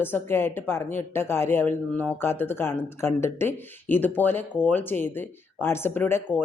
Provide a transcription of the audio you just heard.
ദിവസമൊക്കെ ആയിട്ട് പറഞ്ഞു വിട്ട കാര്യം അവർ നോക്കാത്തത് കണ്ടിട്ട് ഇതുപോലെ കോൾ ചെയ്ത് വാട്സപ്പിലൂടെ കോൾ.